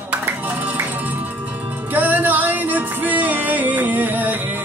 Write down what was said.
كان عينك فيه.